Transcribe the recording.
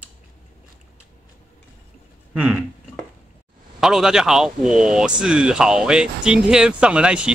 Hello，大家好，我是好 A。今天上的那一期。